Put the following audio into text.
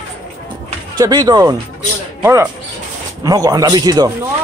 Chepito. Hola. Moco, anda, bichito. No.